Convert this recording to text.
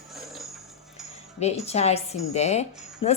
Ve içerisinde nasıl